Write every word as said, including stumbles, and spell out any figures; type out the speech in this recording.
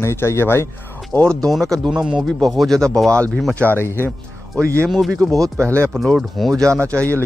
नहीं चाहिए भाई। और दोनों का दोनों मूवी बहुत ज़्यादा बवाल भी मचा रही है और ये मूवी को बहुत पहले अपलोड हो जाना चाहिए।